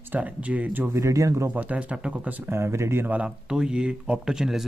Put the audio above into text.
जो viridian group होता है स्ट्रेप्टोकोकस विरिडियन वाला, तो ये ऑप्टोचिन।